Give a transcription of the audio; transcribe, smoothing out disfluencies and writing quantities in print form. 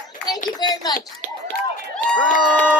Thank you very much.